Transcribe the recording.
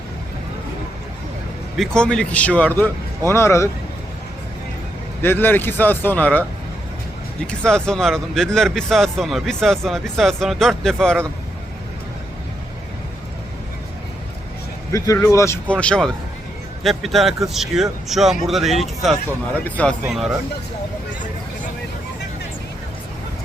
Bir komili kişi vardı. Onu aradık. Dediler 2 saat sonra ara. 2 saat sonra aradım. Dediler 1 saat sonra, 1 saat sonra, 1 saat sonra, 4 defa aradım. Bir türlü ulaşıp konuşamadık. Hep bir tane kız çıkıyor. Şu an burada değil, 2 saat sonra ara, 1 saat sonra ara.